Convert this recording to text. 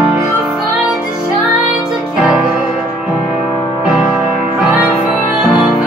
We'll fight to shine together, run forever.